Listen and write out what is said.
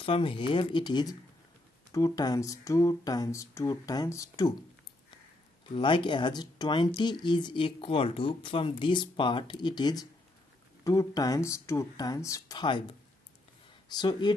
From here it is 2 times 2 times 2 times 2. Like as 20 is equal to, from this part it is 2 times 2 times 5. So it